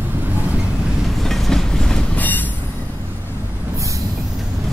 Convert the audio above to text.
(no speech)